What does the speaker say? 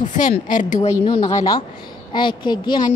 Tufam ar ddwa-inu neɣ ala? Akkagi.